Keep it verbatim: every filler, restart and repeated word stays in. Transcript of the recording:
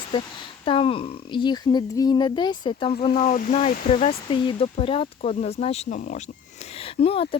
Там їх не дві, не десять, там вона одна, і привести її до порядку однозначно можна. Ну, а тепер